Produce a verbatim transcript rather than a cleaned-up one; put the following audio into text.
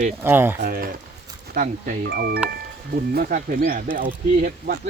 อ่า เอ่อตั้งใจเอาบุญมาคักใช่ไหมได้เอาที่เฮ็ดวัด